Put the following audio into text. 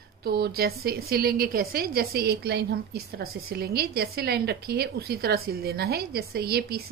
तो जैसे सिलेंगे कैसे, जैसे एक लाइन हम इस तरह से सिलेंगे, जैसे लाइन रखी है उसी तरह सिल देना है। जैसे ये पीस।